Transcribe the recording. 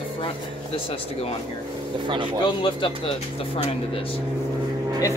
The front, this has to go on here. The front of what? Go and lift up the front end of this. If